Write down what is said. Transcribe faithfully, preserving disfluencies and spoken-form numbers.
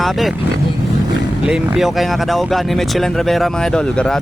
Grabe. Limpyo kay nga kadaugan ni Michelin Rivera, mga idol. Grabe.